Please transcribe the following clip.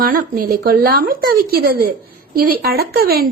மனம் நிலை கொள்ளாமல் தவிக்கிறது. இதை அடக்க வேண்டும்.